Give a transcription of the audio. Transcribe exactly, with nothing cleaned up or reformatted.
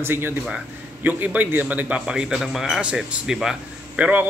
Niyo, di ba? Yung iba hindi naman nagpapakita ng mga assets, di ba? Pero ako